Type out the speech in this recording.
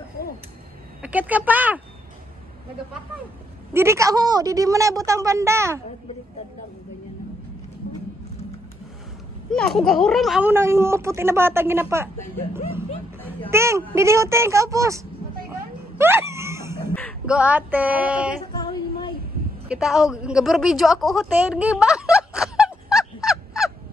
Akit ka pa. Nagapatay. Didi ka ho, didi mo na butang banda. Kahit baliktad lang, ganyan. Na ako gahurang amo nang maputi na bata ginapa. Ting, didi ho ting kaupos. Go ate. Sa kahoy ni Mai. Kita oh, gaber video ako hotel, giba.